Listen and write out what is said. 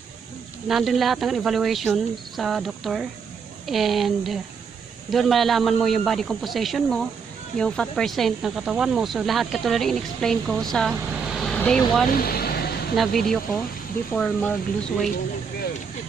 Nandun lahat ng evaluation sa doktor and doon malalaman mo yung body composition mo, yung fat percent ng katawan mo. So lahat katulad ng in-explain ko sa day 1 na video ko before mag-lose weight.